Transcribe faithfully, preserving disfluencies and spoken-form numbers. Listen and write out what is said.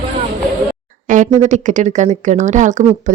ഏട്ടനിത് ticket എടുക്കാൻ നിൽക്കുകയാണ്. ഒരാൾക്ക് മുപ്പത്.